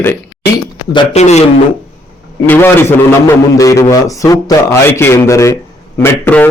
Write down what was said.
ಈ ದಟ್ಟಣೆಯನ್ನು ನಿವಾರಿಸಲು ನಮ್ಮ ಮುಂದೆ ಇರುವ ಸೂಕ್ತ ಆಯ್ಕೆ ಎಂದರೆ ಮೆಟ್ರೋ.